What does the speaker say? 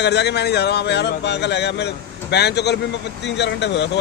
घर जाके मैं नहीं जा रहा वहाँ पे यार, पागल है क्या। मैं बहन चौकर भी मैं 3-4 घंटे सोया।